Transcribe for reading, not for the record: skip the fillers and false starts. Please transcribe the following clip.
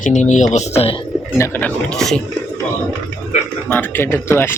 কিনি এই অবস্থায় কেনাকাটা করতেছি। মার্কেটে তো।